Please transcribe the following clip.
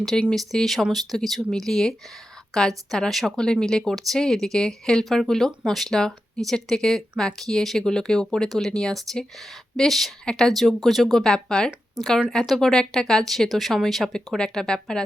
মিস্ত্রি সমস্ত কিছু মিলিয়ে কাজ তারা সকলে মিলে করছে। এদিকে হেল্পারগুলো মশলা নিচের থেকে মাখিয়ে সেগুলোকে ওপরে তুলে নিয়ে আসছে। বেশ একটা যোগ্য যোগ্য ব্যাপার, কারণ এত বড় একটা কাজ সে তো সময় সাপেক্ষর একটা ব্যাপার।